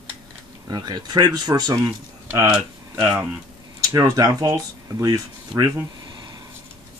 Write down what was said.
Okay, trade was for some Heroes Downfalls. I believe 3 of them.